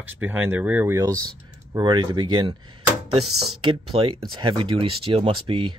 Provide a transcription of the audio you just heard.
Behind the rear wheels, we're ready to begin. This skid plate, it's heavy duty steel, must be